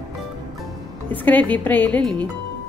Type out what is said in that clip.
Escrevi pra ele ali.